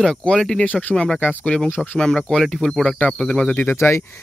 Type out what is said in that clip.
Quality নিয়ে সবসময় আমরা কাজ করি এবং সবসময় আমরা কোয়ালিটিফুল প্রোডাক্টটা আপনাদের মাঝে দিতে চাই।